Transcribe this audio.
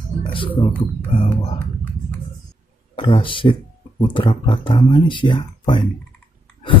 Scroll ke bawah. Rasid Putra Pratama ini siapa ini?